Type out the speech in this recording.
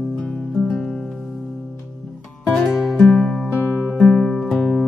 (no speech)